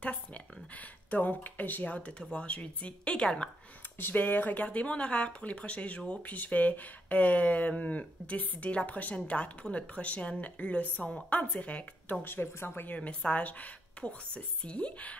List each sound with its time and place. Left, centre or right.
0.0 s speech: left
2.0 s speech: left
4.0 s a woman's voice: left
4.6 s speech: left
6.2 s a woman's voice: left
12.3 s speech: left
12.9 s speech: left